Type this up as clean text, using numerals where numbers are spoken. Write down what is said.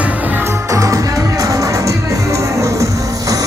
గౌరవ మంత్రివర్యులు గారు.